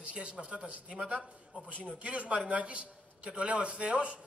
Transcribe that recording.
Σε σχέση με αυτά τα ζητήματα, όπως είναι ο κύριος Μαρινάκης, και το λέω ευθέως.